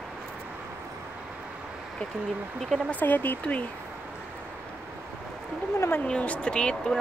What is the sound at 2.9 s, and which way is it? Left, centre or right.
Speech, left.